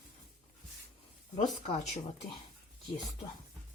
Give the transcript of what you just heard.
Розкачувати тісто.